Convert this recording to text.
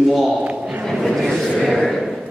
You all. And with your spirit.